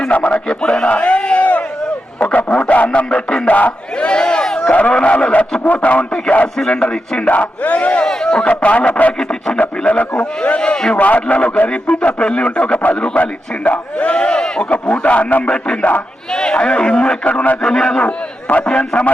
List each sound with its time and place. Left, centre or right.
0.1 s a man's voice: left
0.3 s a man's voice: centre
2.2 s radio: left
4.0 s a sound: centre
4.7 s a man's voice: left
6.6 s a man's voice: centre
17.6 s a man's voice: centre
18.0 s a man's voice: left
18.6 s a man's voice: left